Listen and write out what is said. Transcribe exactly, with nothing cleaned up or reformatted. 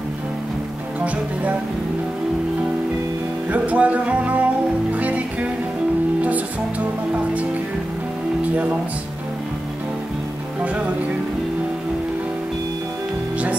Quand je pédale, le poids de mon nom ridicule, de ce fantôme à particules qui avance. Quand je recule.